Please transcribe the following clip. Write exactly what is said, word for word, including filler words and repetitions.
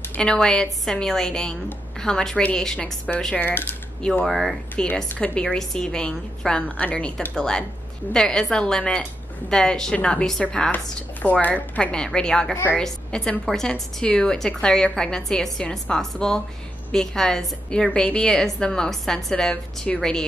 In a way, it's simulating how much radiation exposure your fetus could be receiving from underneath of the lead. There is a limit that should not be surpassed for pregnant radiographers. It's important to declare your pregnancy as soon as possible because your baby is the most sensitive to radiation.